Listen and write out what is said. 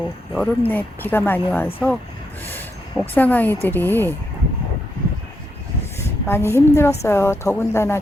여름내 비가 많이 와서 옥상 아이들이 많이 힘들었어요. 더군다나.